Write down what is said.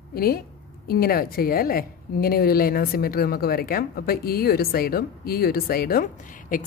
ഇനി ഇങ്ങനെ ചെയ്യാം അല്ലേ? ഇങ്ങനെ ഒരു line of symmetry നമുക്ക് വരയ്ക്കാം. അപ്പോൾ ഈ ഒരു സൈഡും ഈ ഒരു സൈഡും.